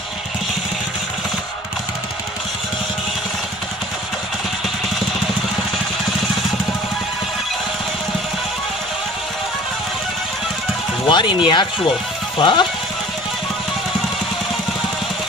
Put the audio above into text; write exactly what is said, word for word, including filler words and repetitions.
What in the actual fuck?